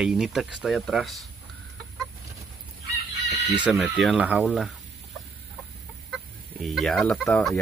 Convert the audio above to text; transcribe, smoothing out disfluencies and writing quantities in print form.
Gallinita que está ahí atrás. Aquí se metió en la jaula. Y ya